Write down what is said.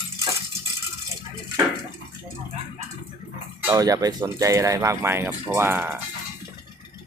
เราอย่าไปสนใจอะไรมากมายครับ เพราะว่า